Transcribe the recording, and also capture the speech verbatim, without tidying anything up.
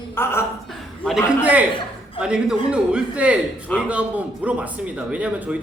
아, 아. 아니 근데 아니 근데 오늘 올 때 저희가 한번 물어봤습니다. 왜냐면 저희.